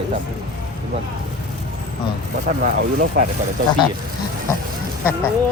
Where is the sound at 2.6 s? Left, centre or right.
Right.